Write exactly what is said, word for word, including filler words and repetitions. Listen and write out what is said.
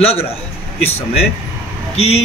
लग रहा है इस समय कि।